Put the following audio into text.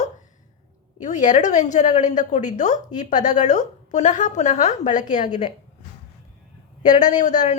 ಇವು ಎರಡು ವ್ಯಂಜನಗಳಿಂದ ಕೂಡಿದ್ದು ಈ ಪದಗಳು ಪುನಃ ಪುನಃ ಬಳಕೆಯಾಗಿದೆ. ಎರಡನೇ ಉದಾಹರಣೆ.